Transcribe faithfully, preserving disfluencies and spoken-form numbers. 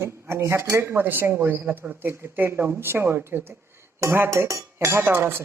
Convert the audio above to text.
आणि ह्या प्लेटमध्ये शेंगोळे, ह्याला थोडं तेल तेल लावून शेंगोळे ठेवते. हे भात आहे, ह्या भातावर असं.